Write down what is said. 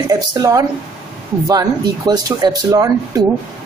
Epsilon 1 equals to epsilon 2.